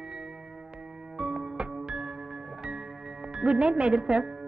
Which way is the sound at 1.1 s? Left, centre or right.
Centre.